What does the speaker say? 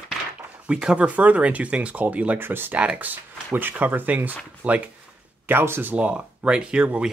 We cover further into things called electrostatics, which cover things like Gauss's law, right here where we